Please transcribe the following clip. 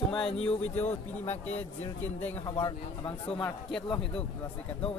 To my new video. Pini abangke Jirikindeng havar labangso market along kedo. Lasi kadokave